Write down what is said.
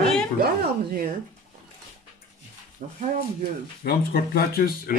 Ja, lamsje. Dat is lamsje. Lamskotletjes.